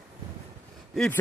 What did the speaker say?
I